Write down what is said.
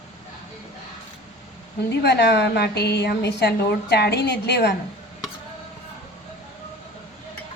બુંદી બનાવવા માટે હંમેશા લોટ ચાળીને જ લેવાનો.